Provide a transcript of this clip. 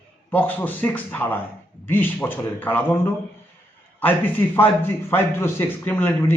POCSO 6 ধারায় 20 বছরের কারাদণ্ড, IPC 506 criminal.